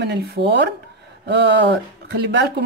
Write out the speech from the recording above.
من الفرن. خلي بالكم.